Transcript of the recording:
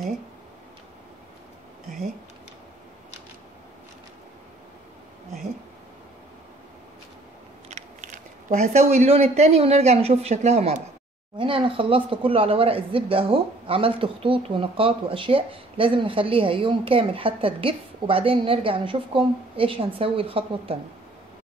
اهي اهي اهي. وهسوي اللون التاني ونرجع نشوف شكلها مع بعض. وهنا أنا خلصت كله على ورق الزبدة اهو، عملت خطوط ونقاط وأشياء، لازم نخليها يوم كامل حتى تجف، وبعدين نرجع نشوفكم إيش هنسوي الخطوة التانية.